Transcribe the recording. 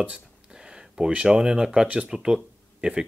Повишаване на качеството,